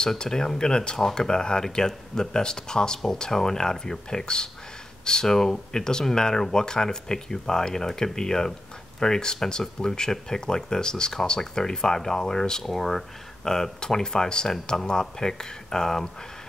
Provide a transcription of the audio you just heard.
So today I'm going to talk about how to get the best possible tone out of your picks. So it doesn't matter what kind of pick you buy, it could be a very expensive blue chip pick like this. This costs like $35, or a 25-cent Dunlop pick.